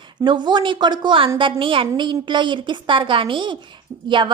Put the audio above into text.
నువ్వు నీ కొడుకు అందరినీ అన్ని ఇంట్లో ఇరికిస్తారు కానీ.